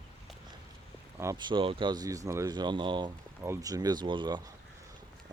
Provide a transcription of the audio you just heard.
A przy okazji znaleziono olbrzymie złoża.